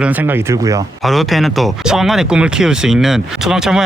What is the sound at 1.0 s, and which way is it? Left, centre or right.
Speech, centre.